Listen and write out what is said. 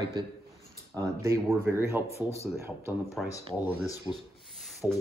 They were very helpful, so they helped on the price. All of this was